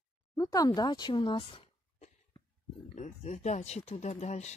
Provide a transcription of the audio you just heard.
Ну, там дачи у нас. Дачи туда дальше.